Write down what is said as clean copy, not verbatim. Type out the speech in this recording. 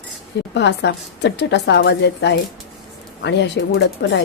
हे पहा, असा चटचट असा आवाज येत आहे आणि असे उडत पण आहेत.